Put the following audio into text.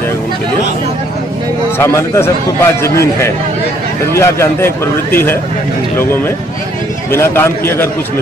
जाएगा उनके लिए। सामान्यतः सबके पास जमीन है, फिर भी आप जानते हैं एक प्रवृत्ति है लोगों में, बिना काम किए अगर कुछ।